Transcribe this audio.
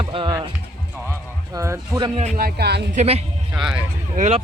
ผู้ดำเนินรายการใช่ไหม ใช่ เออเรา